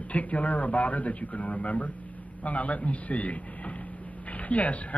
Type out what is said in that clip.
Particular about her that you can remember? Well, now, let me see. Yes,